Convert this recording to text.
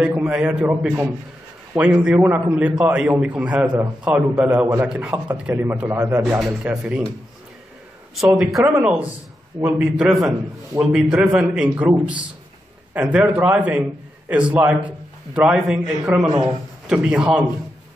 عليكم آيات ربكم وينذرونكم لقاء يومكم هذا قالوا بلى ولكن حقت كلمة العذاب على الكافرين. So the criminals will be driven in groups, and their driving is like driving a criminal to be hung.